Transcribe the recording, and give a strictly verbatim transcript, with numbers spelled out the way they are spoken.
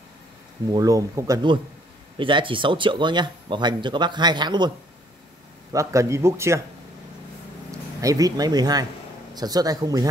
Mùa lồm không cần luôn. Với giá chỉ sáu triệu các bác nhá, bảo hành cho các bác hai tháng luôn. Các bác cần inbox chưa? Máy vít máy mười hai, sản xuất hai không một hai.